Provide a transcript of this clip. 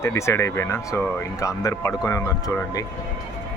Decide అయిపోయినా. So ఇంకా అందరు పడుకొని ఉన్నారు చూడండి.